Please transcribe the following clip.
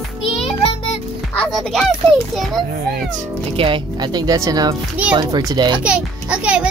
Steve, and then also the gas station. Alright. Okay, I think that's enough fun for today. Okay.